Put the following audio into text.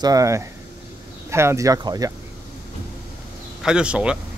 在太阳底下烤一下，它就熟了。